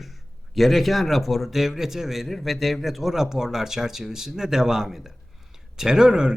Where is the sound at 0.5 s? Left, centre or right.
Centre.